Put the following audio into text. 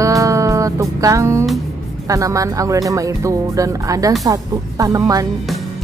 Tukang tanaman aglonema itu, dan ada satu tanaman.